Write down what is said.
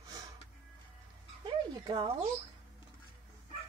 There you go.